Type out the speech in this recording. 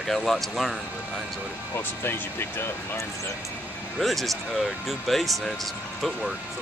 I got a lot to learn, but I enjoyed it. What were some things you picked up and learned today? Really just good base and just footwork.